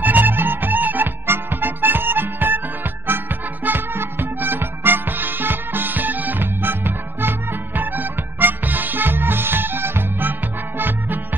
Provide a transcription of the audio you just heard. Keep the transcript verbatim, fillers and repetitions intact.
(no speech)